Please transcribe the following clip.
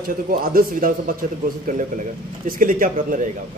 क्षेत्र को आदर्श विधानसभा क्षेत्र घोषित करने को लेकर इसके लिए क्या प्रयत्न रहेगा आपका?